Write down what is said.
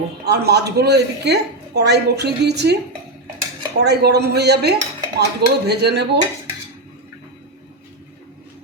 আর মাছগুলো এদিকে কড়াই বসিয়ে দিয়েছি, কড়াই গরম হয়ে যাবে, মাছগুলো ভেজে নেব।